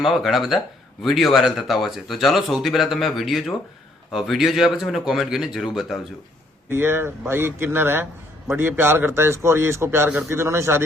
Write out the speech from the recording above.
આવા ઘણા બધા વિડીયો વાયરલ થતા હોય છે. તો ચાલો, સૌથી પહેલાં તમે આ વિડીયો જુઓ. વિડીયો જોયા પછી મને કોમેન્ટ કરીને જરૂર બતાવજો. ये भाई किन्नर है, बट ये प्यार करता है इसको और ये इसको प्यार करती है, तो उन्होंने शादी।